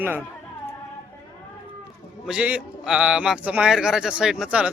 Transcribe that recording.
ना म्हणजे मागचं माहेर घराच्या साईडनं चालत.